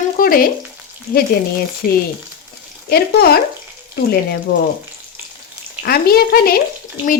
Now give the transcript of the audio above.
করে ভেজে নিয়েছি। এরপর তুলে নেব। আমি এখানে।